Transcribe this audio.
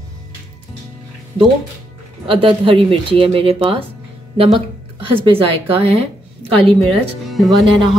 2 अदद हरी मिर्ची है मेरे पास, नमक हस्ब ज़ायका है, काली मिर्च 1.5।